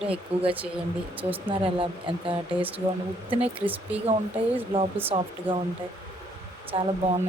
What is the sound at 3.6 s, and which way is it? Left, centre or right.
Speech, centre.